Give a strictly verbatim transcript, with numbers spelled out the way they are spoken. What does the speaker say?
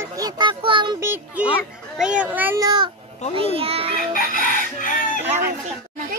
Kita ko ang video. Yung ano. Kaya, yung